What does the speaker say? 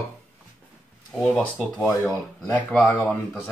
Olvasztott vajjal, lekvárral, amint az